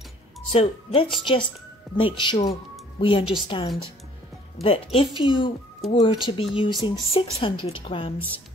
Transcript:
So let's just make sure we understand that if you were to be using 600 grams